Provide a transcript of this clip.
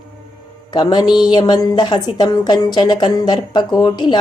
कमनीयमन्दहसितं कञ्चन कन्दर्पकोटिला।